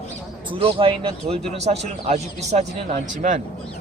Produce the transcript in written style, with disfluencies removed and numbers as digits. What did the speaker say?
들어가 있는 돌들은 사실은 아주 비싸지는 않지만.